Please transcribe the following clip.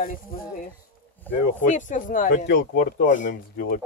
Я его Все все знали. Хотел квартальным сделать.